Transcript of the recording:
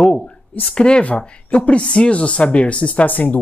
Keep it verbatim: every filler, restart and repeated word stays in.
Ou escreva: eu preciso saber se está sendo